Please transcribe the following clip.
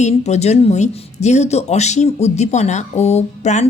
প্রজন্মই যেহেতু অসীম উদ্দীপনা ও প্রাণ।